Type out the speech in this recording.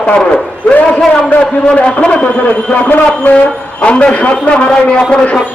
পাবো। এই আশায় আমরা জীবন এখনো বেঁচে রেখেছি। এখনো আমরা স্বপ্ন হারাইনি, এখনো স্বপ্ন।